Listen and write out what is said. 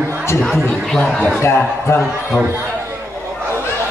Xin được thể hiện qua giọng ca Văn Hùng.